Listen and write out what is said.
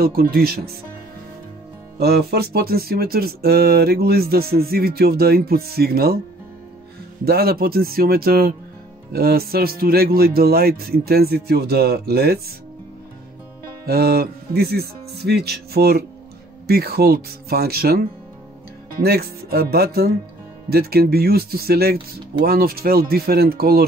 Conditions. First potentiometer regulates the sensitivity of the input signal. The other potentiometer serves to regulate the light intensity of the LEDs. This is switch for peak hold function. Next, a button that can be used to select one of 12 different color